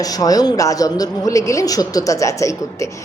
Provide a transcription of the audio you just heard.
স্বয়ং রাজ অন্দরমহলে গেলেন সত্যতা যাচাই করতে।